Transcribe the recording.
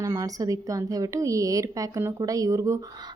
ಮಾಡಿಸೋದಿತ್ತು ಅಂತ ಹೇಳ್ಬಿಟ್ಟು ಈ ಏರ್ ಪ್ಯಾಕನ್ನು ಕೂಡ ಇವ್ರಿಗೂ.